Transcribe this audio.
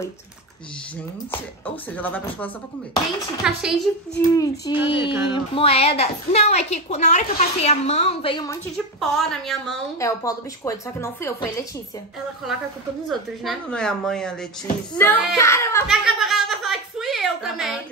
Gente, ou seja, ela vai pra escola só pra comer. Gente, tá cheio de moeda. Não, é que na hora que eu passei a mão, veio um monte de pó na minha mão. É, o pó do biscoito, só que não fui eu, foi a Letícia. Ela coloca a culpa nos outros, né? Quando não é a mãe, a Letícia? Não, cara, daqui a pouco ela vai falar que fui eu também.